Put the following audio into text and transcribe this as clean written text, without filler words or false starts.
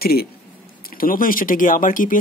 3। তো নতুন স্টেটে গিয়ে আবার কি পেয়েছে?